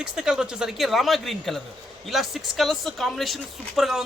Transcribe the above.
Sixth colour వచ్చేసరికి Rama green colour. ఇలా 6 colours combination సూపర్గా.